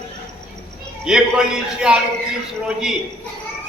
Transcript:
1938 रोजी.